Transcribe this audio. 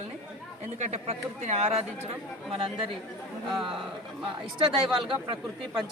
ఎందుకంటే ప్రకృతిని ఆరాధించడం మనందరి ఇష్ట దైవాలుగా ప్రకృతి.